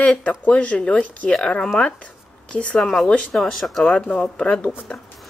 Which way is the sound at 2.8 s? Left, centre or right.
Centre.